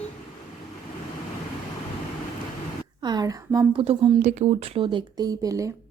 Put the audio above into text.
আর মাম্পু তো ঘুম থেকে উঠলো, দেখতেই পেলে।